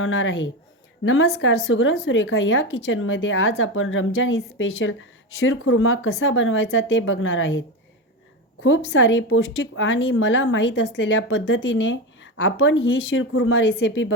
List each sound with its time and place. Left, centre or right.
0.0 s a woman's voice: left
8.6 s a woman's voice: left